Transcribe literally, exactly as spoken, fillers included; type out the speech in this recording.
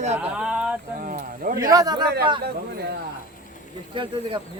ಇರೋದಪ್ಪ. ಎಷ್ಟು ಹೇಳ್ತಿದ್ದೀರಪ್ಪ?